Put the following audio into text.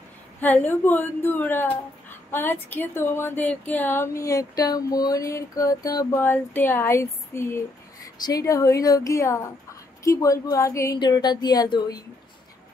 Hello বন্ধুরা, আজকে তোমাদেরকে আমি একটা মনের কথা বলতে আইছি। সেইটা হইল গিয়া, কি বলবো, আগে ইন্টারোটা দিয়া দই।